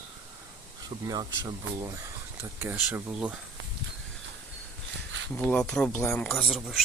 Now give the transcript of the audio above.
Щоб м'якше було. Таке ще було. Була проблемка, зробив.